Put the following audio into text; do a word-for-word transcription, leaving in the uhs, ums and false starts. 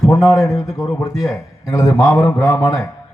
பொன்னாடை அணிவித்து கௌரவப்படுத்திய எங்களது மாபெரும் கிராமமான.